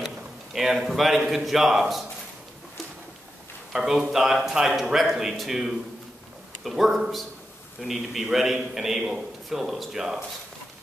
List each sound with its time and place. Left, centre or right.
0.0 s a man's voice: centre
3.7 s a man's voice: centre